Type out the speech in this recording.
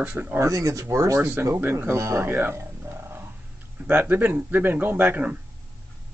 You think it's worse than Cobra? Than Cobra, yeah. No, Man, no. But they've been going back and.